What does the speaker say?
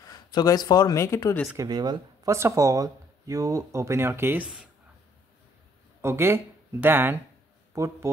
So guys, for make it to discoverable, first of all you open your case, okay, then put